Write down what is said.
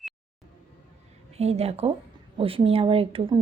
এই দেখো অশ্মি আবার একটু।